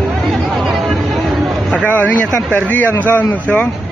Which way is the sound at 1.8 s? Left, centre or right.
Left.